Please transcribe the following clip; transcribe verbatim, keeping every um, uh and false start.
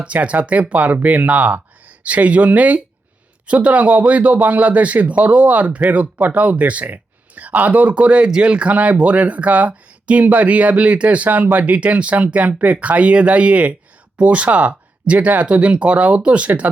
চেঁচাতে পারবে না। সেই জন্যেই সুতরাং অবৈধ বাংলাদেশি ধরো আর ফেরত পাঠাও দেশে। আদর করে জেলখানায় ভরে রাখা কিংবা রিহ্যাবিলিটেশন বা ডিটেনশন ক্যাম্পে খাইয়ে দাইয়ে পোষা, যেটা এতদিন করা হতো, সেটা।